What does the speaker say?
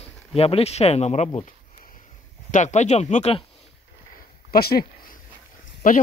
Я облегчаю нам работу. Так, пойдем, ну-ка. Пошли. Пойдем.